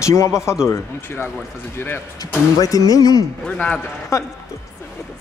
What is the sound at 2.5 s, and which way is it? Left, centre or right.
Speech, left.